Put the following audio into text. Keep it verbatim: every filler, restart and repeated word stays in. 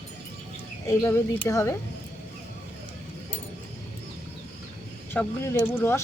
এইভাবে দিতে হবে। সবগুলি লেবুর রস।